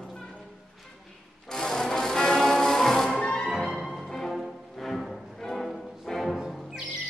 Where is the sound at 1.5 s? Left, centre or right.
Centre.